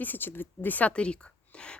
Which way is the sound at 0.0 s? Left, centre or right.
Left.